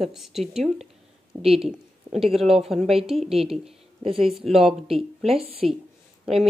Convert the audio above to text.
Substitute dt. Integral of 1 by t dt. This is log t plus c. I